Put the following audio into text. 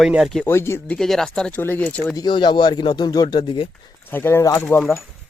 হয়নি আর কি। ওই দিকে যে রাস্তাটা চলে গিয়েছে ওইদিকেও যাবো আর কি, নতুন জোরটার দিকে সাইকেল রাখবো আমরা।